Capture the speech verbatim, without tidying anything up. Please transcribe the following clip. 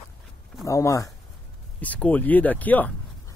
Dá uma escolhida aqui, ó.